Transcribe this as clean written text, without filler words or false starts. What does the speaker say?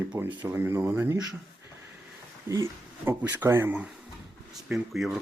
Повністю ламінована ніша. І опускаємо спинку.